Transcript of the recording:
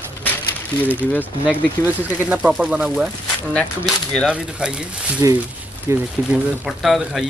ये देखिए व्यूअर्स, नेक देखिए व्यूअर्स इसका कितना प्रॉपर बना हुआ है। नेक भी, घेरा भी दिखाइए जी। ये देखिए और व्यूअर्स, दुपट्टा दिखाइए।